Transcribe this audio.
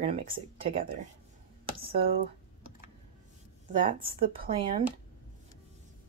Gonna mix it together. So that's the plan.